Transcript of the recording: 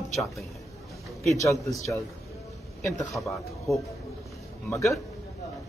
चाहते हैं कि जल्द से जल्द इंतखाबात हो, मगर।